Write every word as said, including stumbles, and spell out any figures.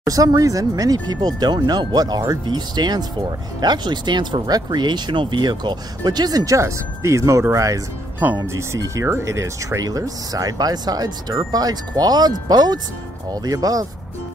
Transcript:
For some reason, many people don't know what R V stands for. It actually stands for recreational vehicle, which isn't just these motorized homes you see here. It is trailers, side-by-sides, dirt bikes, quads, boats, all the above.